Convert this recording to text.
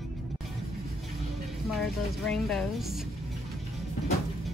More of those rainbows.